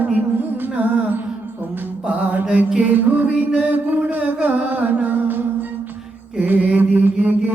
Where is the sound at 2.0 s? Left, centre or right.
Right.